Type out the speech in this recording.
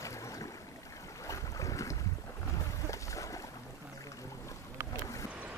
(no speech)